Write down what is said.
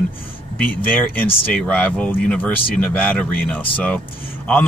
beat their in-state rival, University of Nevada, Reno. So on